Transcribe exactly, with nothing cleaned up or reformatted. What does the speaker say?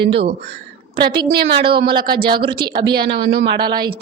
ಎಂದು ಪ್ರತಿಜ್ಞೆ ಮಾಡುವ ಮೂಲಕ ಜಾಗೃತಿ ಅಭಿಯಾನವನ್ನು ಮಾಡಲಾಯಿತು.